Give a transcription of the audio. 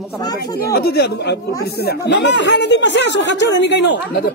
ꯑꯗꯨꯗꯤ ꯑꯗꯨꯝ ꯄꯨꯂꯤꯁꯇꯅꯦ꯫ ꯃꯃꯥ ꯍꯥꯟꯅꯗꯤ ꯃꯁꯥꯁꯨ ꯍꯥꯞꯆꯔꯅꯤ ꯀꯩꯅꯣ꯫ ꯅꯠꯇꯦ꯫